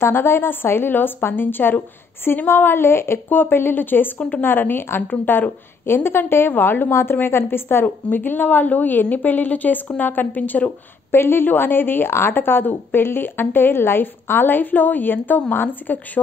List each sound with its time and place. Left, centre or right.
0.0 s a woman's voice: left
11.1 s a woman's voice: left